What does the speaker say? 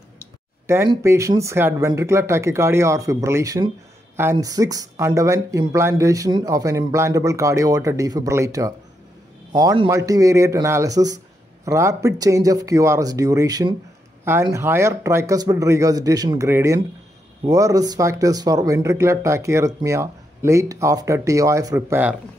10 patients had ventricular tachycardia or fibrillation and 6 underwent implantation of an implantable cardioverter defibrillator. On multivariate analysis, rapid change of QRS duration and higher tricuspid regurgitation gradient were risk factors for ventricular tachyarrhythmia late after TOF repair.